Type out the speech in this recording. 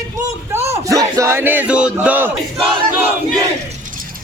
যুদ্ধ হয়নি যুদ্ধ।